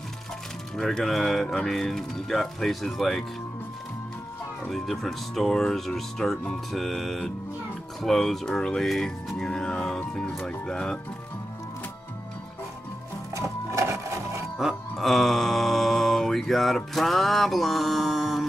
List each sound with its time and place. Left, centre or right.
0.7 s speech: centre
4.6 s speech: centre
13.7 s a sound: right
14.6 s mantra: centre